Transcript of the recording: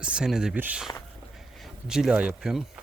Senede bir cila yapıyorum.